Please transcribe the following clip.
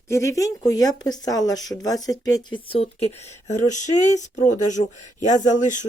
Деревеньку я писала, що 25% грошей з продажу я залишу.